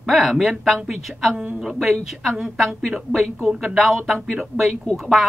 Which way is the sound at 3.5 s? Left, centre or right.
Centre.